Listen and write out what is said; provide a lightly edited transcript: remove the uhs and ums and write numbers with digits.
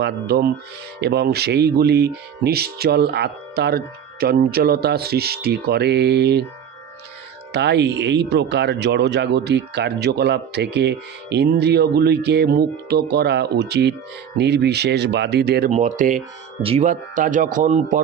মাধ্যম এবং সেইগুলি নিশ্চল আত্মার চঞ্চলতা সৃষ্টি করে। তাই এই প্রকার জড়জাগতিক কার্যকলাপ থেকে ইন্দ্রিয়গুলিকে মুক্ত করা উচিত। নির্বিশেষবাদীদের মতে জীবাত্মা যখন